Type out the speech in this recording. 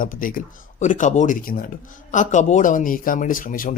അപ്പോഴത്തേക്കും ഒരു കബോർഡ് ഇരിക്കുന്നുണ്ട്. ആ കബോർഡ് അവൻ നീക്കാൻ വേണ്ടി ശ്രമിച്ചുകൊണ്ട്.